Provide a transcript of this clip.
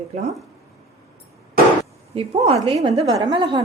இப்போது அதுலேயே வந்து வரமிளகா.